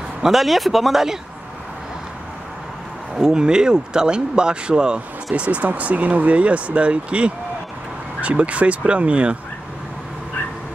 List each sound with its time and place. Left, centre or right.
0.2 s speech: centre
3.2 s speech: centre